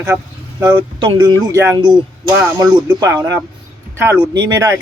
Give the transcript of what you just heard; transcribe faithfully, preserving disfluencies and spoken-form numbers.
ครับ เราต้องดึงลูกยางดูว่ามันหลุดหรือเปล่านะครับ ถ้าหลุดนี้ไม่ได้